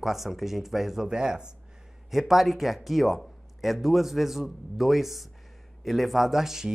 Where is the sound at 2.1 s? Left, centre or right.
Centre.